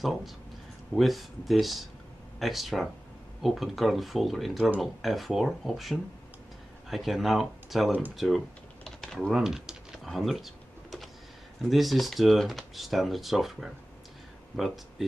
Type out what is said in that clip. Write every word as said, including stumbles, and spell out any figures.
Installed with this extra open current folder in terminal F four option. I can now tell him to run a hundred, and this is the standard software, but